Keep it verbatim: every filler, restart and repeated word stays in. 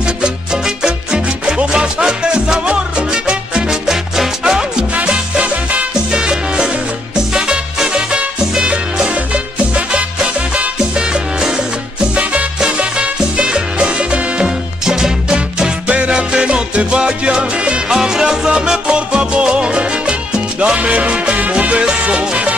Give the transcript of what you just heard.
Con bastante sabor. ¡Au! Espérate, no te vayas, abrázame por favor, dame el último beso.